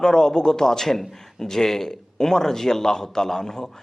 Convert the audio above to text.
আপনারা অবগত আছেন যে উমর রাদিয়াল্লাহু তাআলা আনহু।